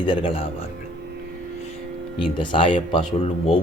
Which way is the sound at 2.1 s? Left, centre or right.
Left.